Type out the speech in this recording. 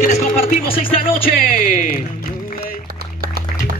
Que les compartimos esta noche.